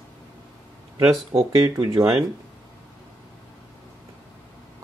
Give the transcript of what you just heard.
Press OK to join.